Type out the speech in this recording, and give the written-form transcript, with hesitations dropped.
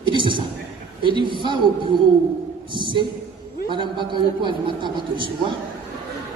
Il dit, c'est ça. Il dit, va au bureau C, Madame Bakayoko Alimata va te recevoir.